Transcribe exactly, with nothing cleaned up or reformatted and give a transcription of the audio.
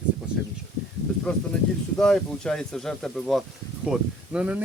Ці подшипнички. Тобто просто надів сюди, і виходить, вже в тебе ход. Но на.